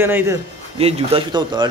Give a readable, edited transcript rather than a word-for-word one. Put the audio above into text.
है ना इधर, ये जूता शूता उतार।